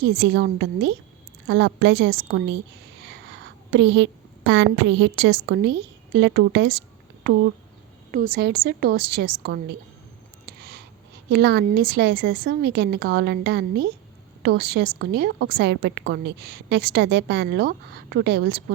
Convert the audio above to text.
ఈజీగా ఉంటుంది. అలా అప్లై చేసుకుని ప్యాన్ ప్రీహీట్ చేసుకుని ఇలా two sides toast చేసుకోండి. ఇలా అన్ని స్లైసెస్ మీకు ఎన్ని కావాలంటే అన్ని టోస్ట్ చేసుకుని ఒక సైడ్ పెట్టుకోండి. నెక్స్ట్ అదే ప్యాన్లో 2 టేబుల్ స్పూన్.